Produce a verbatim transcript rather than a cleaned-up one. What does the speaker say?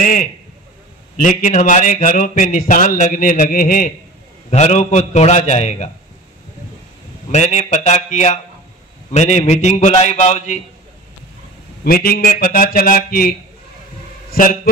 हैं, लेकिन हमारे घरों पे निशान लगने लगे हैं, घरों को तोड़ा जाएगा। मैंने पता किया, मैंने मीटिंग बुलाई बाबूजी। मीटिंग में पता चला कि सर्कुलर।